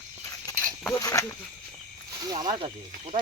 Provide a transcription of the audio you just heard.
তুমি আমার কাছে কোথায়?